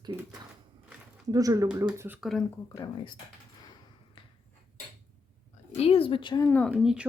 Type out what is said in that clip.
Дуже люблю цю скоринку окремо їсти. І, звичайно, нічого.